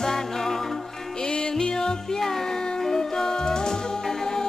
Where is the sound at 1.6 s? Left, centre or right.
Centre.